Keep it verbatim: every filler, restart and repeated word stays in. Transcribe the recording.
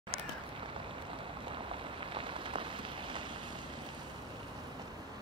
(no speech)